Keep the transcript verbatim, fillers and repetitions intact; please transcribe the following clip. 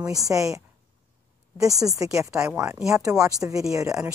We say, this is the gift I want. You have to watch the video to understand.